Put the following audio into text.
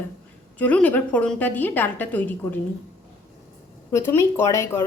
চলুন এবার ফোড়নটা দিয়ে ডালটা তৈরি করে নিই। প্রথমেই কড়াই গরম।